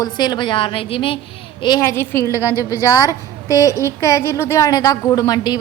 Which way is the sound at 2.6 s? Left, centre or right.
Left.